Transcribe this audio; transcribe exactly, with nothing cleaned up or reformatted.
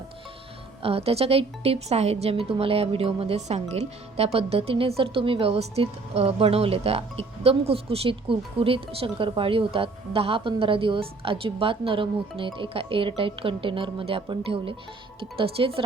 त्याच्या काही टिप्स आहेत ज्या मी तुम्हाला या व्हिडिओमध्ये सांगेल. त्या पद्धतीने जर तुम्ही व्यवस्थित बनवले तर एकदम खुसखुशीत कुरकुरीत शंकरपाळी होतात. दहा पंधरा दिवस अजिबात नरम होत नाहीत. एका एअरटाईट कंटेनरमध्ये आपण ठेवले की तसेच.